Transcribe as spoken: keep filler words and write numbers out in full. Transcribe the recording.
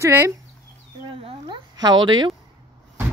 Your name? Ramona. How old are you?